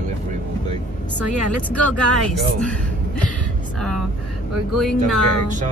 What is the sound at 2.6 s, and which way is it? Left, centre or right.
Speech, centre.